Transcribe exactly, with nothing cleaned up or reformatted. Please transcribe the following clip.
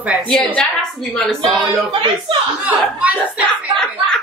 Yeah, that has to be minus Oh, your face. No, minus six.